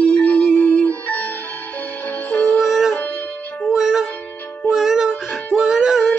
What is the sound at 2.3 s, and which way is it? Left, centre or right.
Music, left.